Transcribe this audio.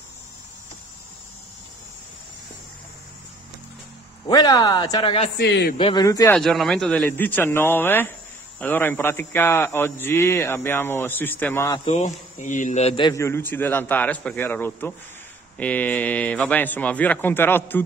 Uela, ciao ragazzi, benvenuti all'aggiornamento delle 19. Allora, in pratica oggi abbiamo sistemato il devio luci dell'Antares perché era rotto. E vabbè, insomma, vi racconterò